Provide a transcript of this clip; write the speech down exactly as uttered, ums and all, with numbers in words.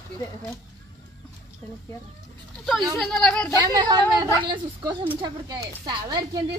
Estoy diciendo la verdad. Ya mejor me arreglen sus cosas, mucha, porque saber quién dice.